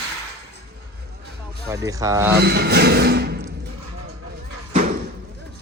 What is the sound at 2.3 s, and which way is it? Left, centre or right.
Speech, right.